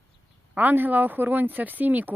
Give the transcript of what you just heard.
Ангела-охоронця всім і.